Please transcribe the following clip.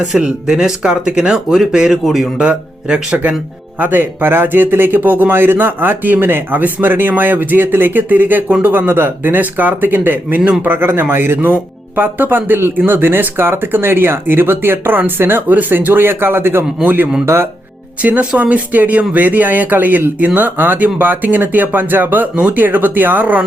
മനസ്സിൽ ദിനേശ് കാർത്തിക്കിന് ഒരു പേര് കൂടിയുണ്ട്, രക്ഷകൻ. അതെ, പരാജയത്തിലേക്ക് പോകുമായിരുന്ന ആ ടീമിനെ അവിസ്മരണീയമായ വിജയത്തിലേക്ക് തിരികെ കൊണ്ടുവന്നത് ദിനേശ് കാർത്തിക്കിന്റെ മിന്നും പ്രകടനമായിരുന്നു. 10 പന്തിൽ ഇന്ന് ദിനേശ് കാർത്തിക് നേടിയ 28 റൺസിന് ഒരു സെഞ്ചുറിയേക്കാളധികം മൂല്യമുണ്ട്. ചിന്നസ്വാമി സ്റ്റേഡിയം വേദിയായ കളിയിൽ ഇന്ന് ആദ്യം ബാറ്റിംഗിനെത്തിയ പഞ്ചാബ് 176.